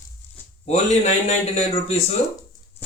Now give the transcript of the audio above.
Only 999 rupees.